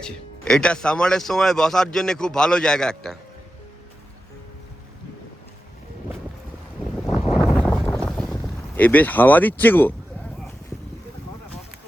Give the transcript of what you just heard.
এটা সামারের সময় বসার জন্য খুব ভালো জায়গা একটা। এ বেশ হাওয়া দিচ্ছে গো।